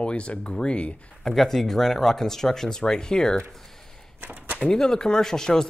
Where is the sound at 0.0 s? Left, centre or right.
Left.